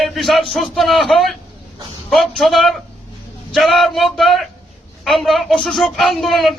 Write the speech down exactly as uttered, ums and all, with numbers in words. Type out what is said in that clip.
বিচার সুস্থ না হয়, কক্সবাজার জেলার মধ্যে আমরা অসুসুক আন্দোলনের।